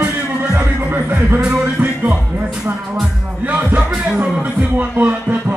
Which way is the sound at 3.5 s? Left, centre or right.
Centre.